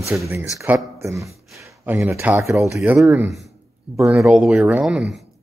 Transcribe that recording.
Once everything is cut, then I'm going to tack it all together and burn it all the way around and